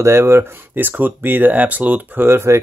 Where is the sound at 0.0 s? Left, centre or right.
Right.